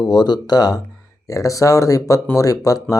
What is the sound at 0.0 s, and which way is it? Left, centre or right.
Speech, left.